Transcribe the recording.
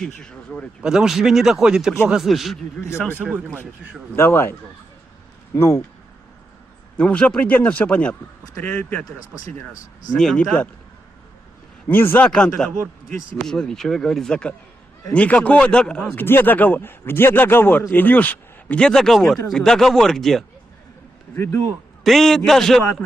Тише разговаривайте. Потому что тебе не доходит, ты плохо слышишь. Люди Ты сам с собой обращают внимание. Тише разговаривайте, Давай. Пожалуйста. Ну уже предельно все понятно. Повторяю пятый раз, последний раз. За контакт Не, не пятый. Не за контакт. Договор 200 гривен. Ну смотри, человек говорит за Это человек, Никакого договора. Где договор? Где договор? Илюш, где договор? Ты разговариваешь? Договор где? Ввиду Ты даже неадекватности.